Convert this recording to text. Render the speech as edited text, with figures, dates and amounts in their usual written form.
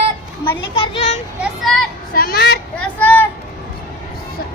Mallikarjun. Yes sir. Samarth. Yes sir.